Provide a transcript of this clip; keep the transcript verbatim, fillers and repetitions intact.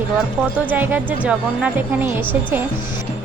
আর কত জায়গার যে জগন্নাথ এখানে এসেছে।